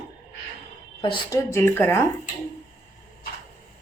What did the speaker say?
First జీలకర్ర.